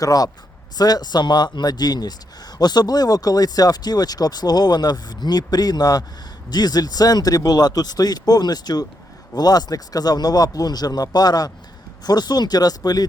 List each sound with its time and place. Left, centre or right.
0.0 s speech: left